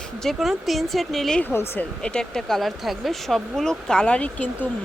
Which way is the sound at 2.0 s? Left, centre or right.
Centre.